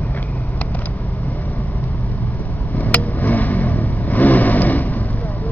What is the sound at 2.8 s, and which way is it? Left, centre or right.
Vehicle, left.